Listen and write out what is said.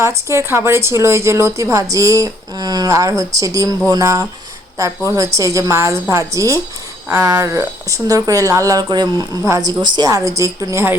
আজকের খাবারে ছিল এই যে লতি ভাজি, আর হচ্ছে ডিম ভোনা, তারপর হচ্ছে এই যে মাছ ভাজি, আর সুন্দর করে লাল লাল করে ভাজি করছি, আর ওই যে একটু নেহারি।